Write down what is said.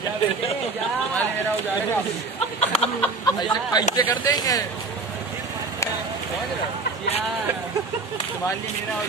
तुम्हारे मेरा हो जाएगा, ऐसे ऐसे कर देंगे, समझ रहे हो? तुम्हारे लिए मेरा हो।